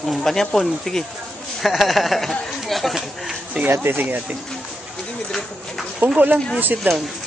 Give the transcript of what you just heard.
Panyapon, sige. Sige ate, sige ate. Pungko lang, you sit down.